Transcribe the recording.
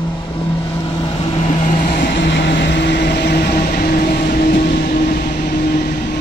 (no speech)